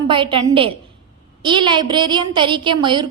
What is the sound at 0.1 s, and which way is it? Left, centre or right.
A woman's voice, right.